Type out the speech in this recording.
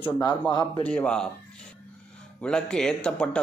சொன்னார் மகாபெரியவா. விளக்கு ஏற்றப்பட்ட.